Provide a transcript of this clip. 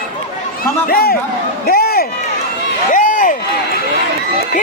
เข้ามาก่อนครับ ดี ดี.